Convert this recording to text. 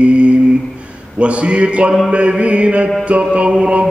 وسيق الذين اتقوا.